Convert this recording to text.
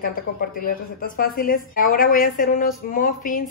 Encanta compartirles recetas fáciles. Ahora voy a hacer unos muffins.